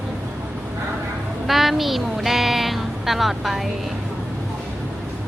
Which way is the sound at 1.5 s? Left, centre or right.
Centre.